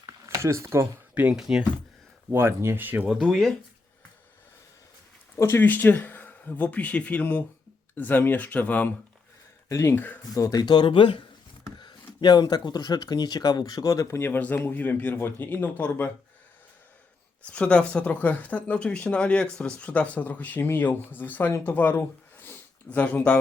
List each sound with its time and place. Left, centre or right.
0.0 s a sound: right
1.1 s speech: right
1.4 s speech: centre
2.3 s speech: right
2.7 s speech: right
3.1 s speech: centre
5.4 s speech: left
9.6 s speech: left
9.9 s speech: left
10.3 s speech: left
10.6 s speech: left
14.2 s speech: left
17.5 s speech: centre
22.9 s speech: left